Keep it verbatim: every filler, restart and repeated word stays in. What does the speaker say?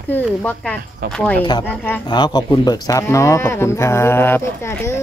คือบ่กักปล่อย ครับ นะคะ อ๋อขอบคุณเบิกทรัพย์เนาะขอบคุณครับ จ้าเด้อ